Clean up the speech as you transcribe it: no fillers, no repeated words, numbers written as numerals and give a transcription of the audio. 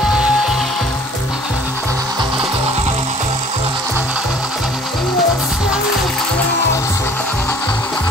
(no speech)